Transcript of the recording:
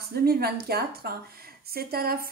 2024. C'est à la